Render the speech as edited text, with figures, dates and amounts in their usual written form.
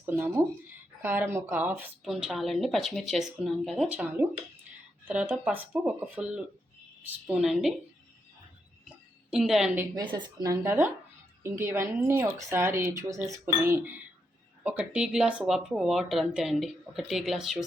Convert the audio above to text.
వేసుకుందాము. కారం ఒక హాఫ్ స్పూన్ చాలండి, పచ్చిమిర్చి వేసుకున్నాం కదా చాలు. తర్వాత పసుపు ఒక ఫుల్ స్పూన్ అండి. ఇందే అండి వేసేసుకున్నాం కదా. ఇంక ఇవన్నీ ఒకసారి చూసేసుకుని ఒక tea glass water అంతే అండి. ఒక టీ గ్లాస్.